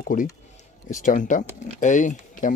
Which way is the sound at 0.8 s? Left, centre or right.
Left.